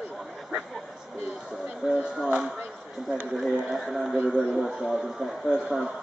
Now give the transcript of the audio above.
Is first time competitor here at the Llandover Burghley Horse Trials. In fact, first time.